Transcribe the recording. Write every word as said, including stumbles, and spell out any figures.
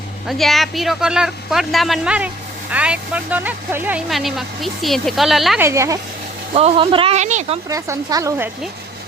હજી આ પીરો કલર પડદામાં ને મારે આ એક પડદો નથી ખોલ્યો, એમાં ને એમાં પીસી કલર લાગે જાય. બહુ સંભળા હે નહીં, કમ્પ્રેશન ચાલુ હે એટલે.